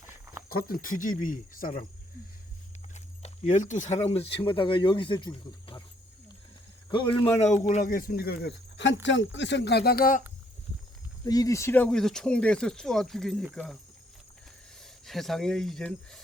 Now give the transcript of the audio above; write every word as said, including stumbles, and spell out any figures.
같은 두 집이 사람 열두 사람을 심어다가 여기서 죽이고 바로. 그 얼마나 억울하겠습니까? 그래서 한창 끝을 가다가 이리 쉬라고 해서 총대에서 쏘아 죽이니까 세상에 이젠.